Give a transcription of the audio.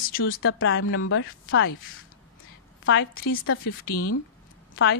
Choose the prime number 5. 5 3 is the 15, 5.